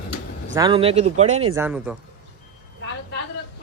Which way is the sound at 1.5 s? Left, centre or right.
Centre.